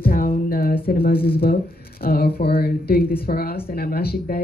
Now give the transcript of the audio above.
Town Cinemas as well for doing this for us, and हाम्रो Ashik Dai.